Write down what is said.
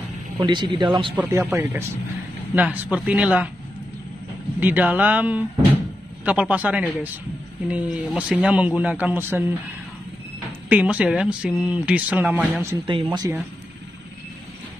Kondisi di dalam seperti apa ya guys? Nah, seperti inilah di dalam kapal Pasaren ya guys. Ini mesinnya menggunakan mesin Times ya guys, mesin diesel namanya, mesin Times ya.